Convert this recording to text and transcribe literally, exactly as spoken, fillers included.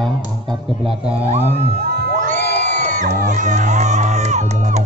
Angkat ke belakang. Gagal penyelamatan.